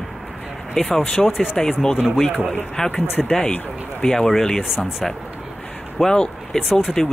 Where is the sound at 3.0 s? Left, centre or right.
Left.